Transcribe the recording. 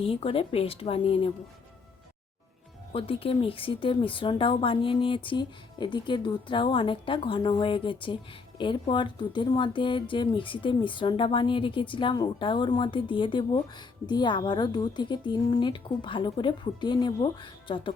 মিহি করে পেস্ট বানিয়ে নেব। ওদিকে মিক্সিতে মিশ্রণটাও বানিয়ে নিয়েছি, এদিকে দুধটাও অনেকটা ঘন হয়ে গেছে। এরপর দুধের মধ্যে যে মিক্সিতে মিশ্রণটা বানিয়ে রেখেছিলাম ওটা ওর মধ্যে দিয়ে দেব। দিয়ে আবারও 2 থেকে 3 মিনিট খুব ভালো করে ফুটিয়ে নেব। যত।